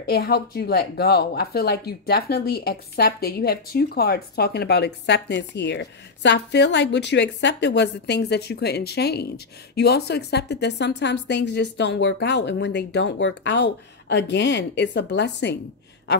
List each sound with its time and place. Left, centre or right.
0.0 s speech: left